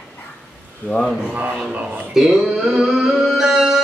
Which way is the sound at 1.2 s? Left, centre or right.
Centre.